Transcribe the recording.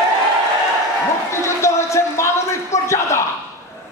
মুক্তিযুদ্ধ হয়েছে মানবিক মর্যাদা।